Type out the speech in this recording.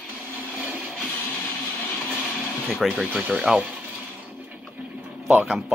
Okay, great, great, great, great. Oh. Fuck, I'm fucked.